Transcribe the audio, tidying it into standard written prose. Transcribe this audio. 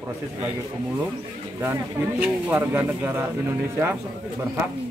Proses sebagai pemulung dan itu warga negara Indonesia berhak.